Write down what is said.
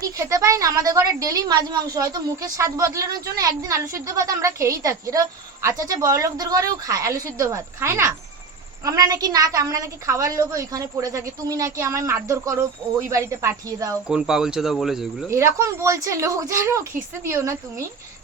কি খেতে পাই না? আমাদের ঘরে ডেলি মাছ মাংস, হয়তো মুখের স্বাদ বদলানোর জন্য একদিন আলু সিদ্ধ ভাত আমরা খেয়েই থাকি। এটা আচ্ছা আচ্ছা বড়লোকদের ঘরেও খায় আলু সিদ্ধ ভাত, খায় না? আমরা নাকি না, আমরা নাকি খাবার লোভে ওইখানে পড়ে থাকি, তুমি নাকি আমায় মারধর করো, ওই বাড়িতে পাঠিয়ে দাও। কোন পাগল চোদা বলেছে এগুলো? এরকম বলছে লোক, জানো, খিস্তে দিও না তুমি।